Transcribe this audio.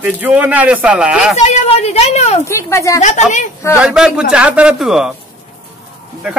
ते जो ना रे साला। ठीक से आइए भौजी, जाई नु। ठीक बा जा। जा तनी। जइबा कुछ चाहत रह तू अब। देखा।